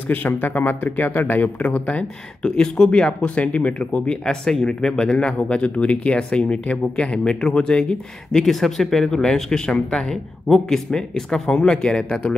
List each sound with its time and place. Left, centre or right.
0.1 s speech: left
2.4 s speech: centre